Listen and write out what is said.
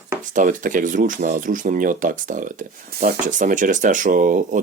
Ставити так, як зручно, а зручно мені отак ставити. Так, саме через те, що.